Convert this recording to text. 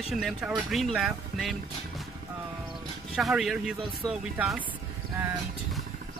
Named our Green Lab, named Shahriar. He is also with us, and